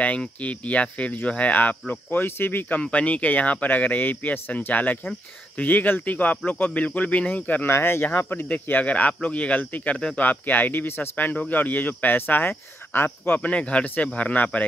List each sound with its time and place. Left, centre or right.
0.0 s speech: left
2.8 s speech: left
7.7 s speech: left
13.5 s speech: left